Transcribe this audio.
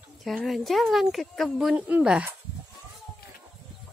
Jalan-jalan ke kebun Mbah.